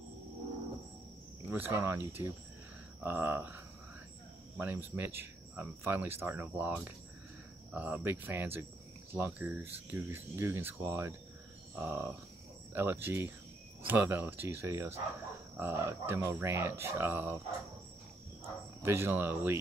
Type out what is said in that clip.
What's going on, YouTube? My name's Mitch. I'm finally starting a vlog. Big fans of Lunkers, Googan Squad, LFG. Love LFG's videos. Demo Ranch, Vigilant Elite.